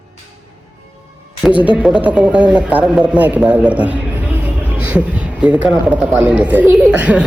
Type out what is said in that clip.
ಇವ್ರ ಜೊತೆ ಫೋಟೋ ತಗೋಬೇಕಂದ್ರೆ ನಾ ಕಾರಕ್ಕೆ ಬರ್ತನ, ಆಕೆ ಬ್ಯಾಳಗೆ ಬರ್ತಾ. ಇದಕ್ಕೆ ನಾ ಫೋಟೋ ತಗೋ ಅಲ್ಲಿನ ಜೊತೆ.